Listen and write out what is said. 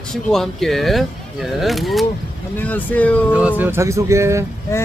친구와 함께. 예. 안녕하세요. 안녕하세요. 자기소개.